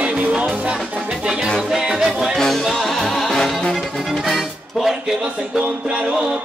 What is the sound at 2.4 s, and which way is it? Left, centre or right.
Music, centre.